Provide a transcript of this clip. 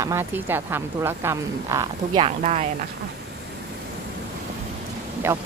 ามารถที่จะทำธุรกรรมทุกอย่างได้นะคะ เดี๋ยว